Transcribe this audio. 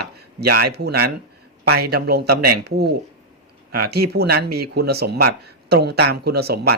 ย้ายผู้นั้นไปดำรงตำแหน่งผู้ ที่ผู้นั้นมีคุณสมบัติตรงตามคุณสมบัติ